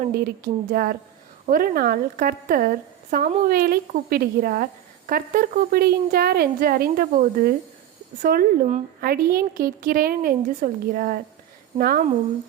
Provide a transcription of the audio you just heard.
கொண்டிருக்கின்றார். ஒரு நாள் கர்த்தர் சாமுவேலை கூப்பிடுகிறார். கர்த்தர் கூப்பிடுகின்றார் என்று அறிந்தபோது, சொல்லும், அடியேன் கேட்கிறேன் என்று சொல்கிறார். நாமும்.